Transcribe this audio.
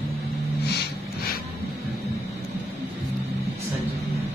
Selanjutnya.